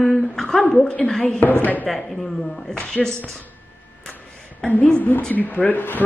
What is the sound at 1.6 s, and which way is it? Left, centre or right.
Speech, left.